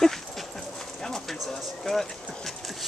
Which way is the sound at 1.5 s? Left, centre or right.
Centre.